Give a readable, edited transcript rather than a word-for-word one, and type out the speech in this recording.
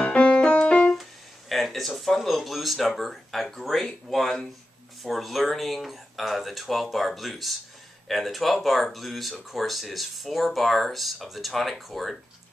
And it's a fun little blues number, a great one for learning the 12-bar blues. And the 12-bar blues, of course, is 4 bars of the tonic chord.